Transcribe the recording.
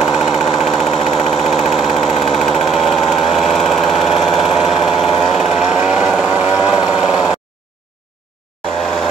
(no speech)